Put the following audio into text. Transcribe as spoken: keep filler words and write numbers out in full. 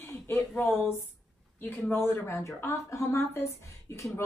It rolls. You can roll it around your off home office. You can roll